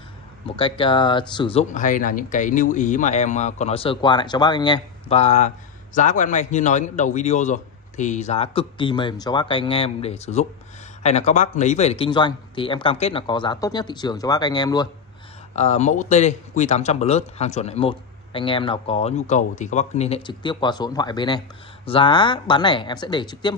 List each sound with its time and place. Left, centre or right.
0.6 s speech: centre